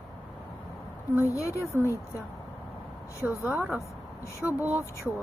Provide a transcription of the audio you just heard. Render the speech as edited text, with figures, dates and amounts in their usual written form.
Но є різниця, що зараз і що було вчора.